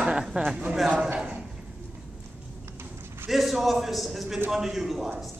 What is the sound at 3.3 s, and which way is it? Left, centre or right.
A man's voice, centre.